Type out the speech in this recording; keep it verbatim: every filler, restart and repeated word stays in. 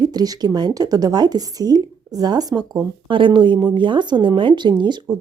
Трішки менше, додавайте сіль за смаком. Маринуємо м'ясо не менше, ніж